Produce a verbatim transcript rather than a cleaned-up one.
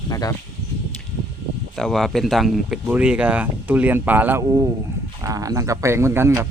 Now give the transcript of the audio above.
นะครับ แต่ว่าเป็นทางเพชรบุรีก็ทุเรียนป่าละอูอ่านั่นก็แพงเหมือนกันครับ